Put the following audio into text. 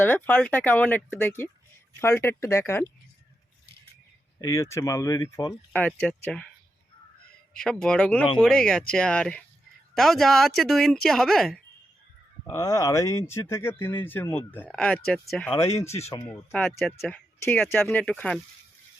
যাবে। ফলটা কেমন একটু দেখি, ফলটা একটু দেখান। এই হচ্ছে মালবেরি ফল। আচ্ছা আচ্ছা, সব বড়গুলো পড়ে গেছে, আর তাও যা আছে 2 ইঞ্চি হবে। 2.5 ইঞ্চি থেকে 3 ইঞ্চির মধ্যে। আচ্ছা আচ্ছা, 2.5 ইঞ্চি সম্ভবত। আচ্ছা আচ্ছা, ঠিক আছে, আপনি একটু খান।